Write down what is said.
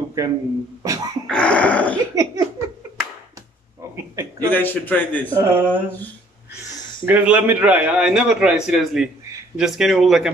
You can. Oh my God. You guys should try this. Guys, let me try. I never try, seriously. Just can you hold the camera?